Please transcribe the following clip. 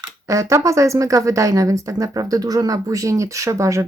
Ta baza jest mega wydajna, więc tak naprawdę dużo na buzie nie trzeba, żeby